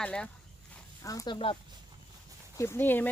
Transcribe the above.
แล้ว เอาสำหรับ คลิปนี้